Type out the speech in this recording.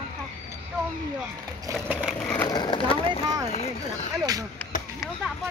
တွန်းပြီးတော့ လောင်းလေးထားရတယ်ဟုတ်လားအဲ့လိုဆို။ နောက်က။